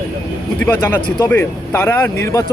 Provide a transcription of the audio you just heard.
প্রতিবাদ জানাচ্ছি। তবে তারা নির্বাচন।